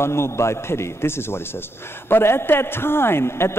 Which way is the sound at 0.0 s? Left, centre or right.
Left.